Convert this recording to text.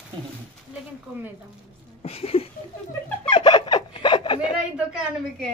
लेकिन कमे दाम। मेरा ही दुकान में के।